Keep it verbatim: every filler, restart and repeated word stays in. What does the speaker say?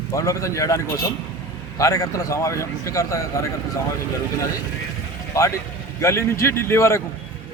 బలోపేతం చేయడానికి కోసం కార్యకర్తల సమావేశం, ముఖ్య కార్యకర్తల సమావేశం జరుగుతున్నది. పార్టీ గల్లీ నుంచి ఢిల్లీ వరకు.